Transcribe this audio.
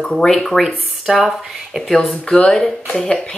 Great, great stuff. It feels good to hit